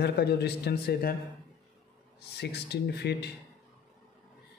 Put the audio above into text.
इधर का जो डिस्टेंस है इधर 16 फीट।